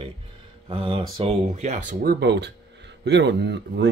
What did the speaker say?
So yeah, so we got about room.